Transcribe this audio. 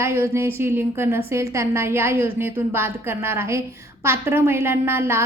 योजनेशी लिंक नसेल त्यांना या योजनेतून बाद करणार आहे. पात्र महिलांना लाभ.